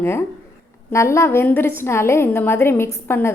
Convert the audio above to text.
நல்லா வெந்துருச்சுனாலே இந்த மாதிரி மிக்ஸ் பண்ண.